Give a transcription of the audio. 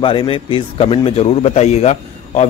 बारे में please comment में ज़रूर बताइएगा। और।